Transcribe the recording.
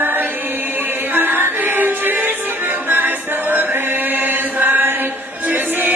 Ci si più maestro.